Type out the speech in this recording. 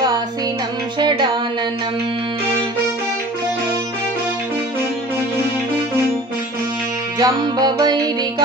वासिनं षडाननम्। जम्बवैरिका।